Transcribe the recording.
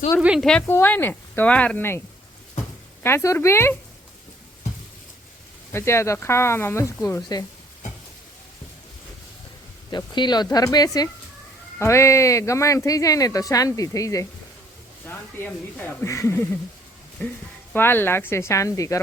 સુરભીન ઠેકવું હોય ને તો વાર નહીં. કા સુરભી? અત્યારે તો ખાવામાં મશગુલ છે. તો ખીલો ધરબે છે. હવે ગમાણ થઈ જાય ને તો શાંતિ થઈ જાય. શાંતિ એમ નહીં થાય આપણે. વાર લાગશે શાંતિ કરવા.